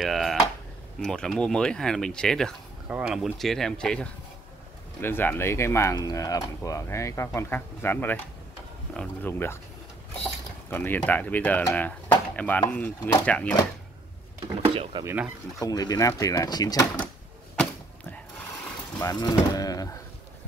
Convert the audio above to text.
Một là mua mới, hai là mình chế được. Các bạn là muốn chế thì em chế cho. Đơn giản lấy cái màng ẩm của cái các con khác dán vào đây nó dùng được. Còn hiện tại thì bây giờ là em bán nguyên trạng như này, 1 triệu cả biến áp, mà không lấy biến áp thì là 900. Đấy, bán.